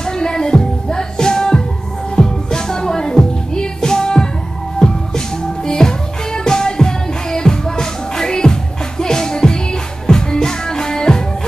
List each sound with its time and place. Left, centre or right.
0.0 s music: centre